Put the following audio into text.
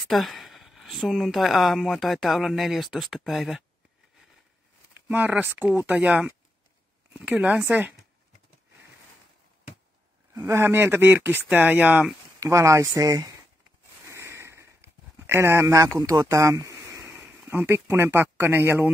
Sunnuntai-aamua taitaa olla 14. päivä marraskuuta ja kyllähän se vähän mieltä virkistää ja valaisee elämää, kun on pikkunen pakkanen ja lunta.